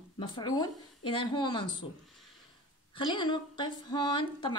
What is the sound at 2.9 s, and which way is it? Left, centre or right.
A woman's voice, centre.